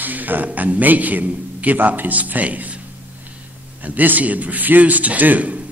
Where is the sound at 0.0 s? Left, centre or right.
Right.